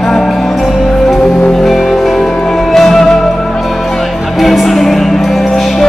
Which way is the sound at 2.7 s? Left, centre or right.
Centre.